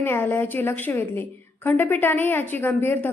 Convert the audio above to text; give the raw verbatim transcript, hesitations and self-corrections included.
न्यायालयाचे लक्ष वेधले. खंडपीठाने याची गंभीर.